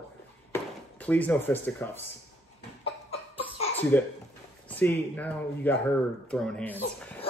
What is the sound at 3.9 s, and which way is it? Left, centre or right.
Speech, centre.